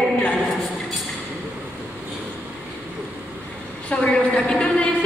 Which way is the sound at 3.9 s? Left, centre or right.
Centre.